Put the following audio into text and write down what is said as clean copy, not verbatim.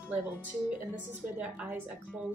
Level 2, and this is where their eyes are closed.